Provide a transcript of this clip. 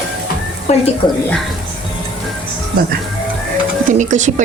पलटी करूया. बघा, आता मी कशी.